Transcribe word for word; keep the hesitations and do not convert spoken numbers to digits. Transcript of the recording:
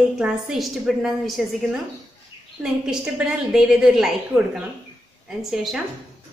ഈ ക്ലാസ് ഇഷ്ടപ്പെടണമെന്ന് വിശ്വസിക്കുന്നു. നിങ്ങൾക്ക് ഇഷ്ടപ്പെട്ടാൽ ദയവേത് ഒരു ലൈക്ക് കൊടുക്കണം. അതിനുശേഷം.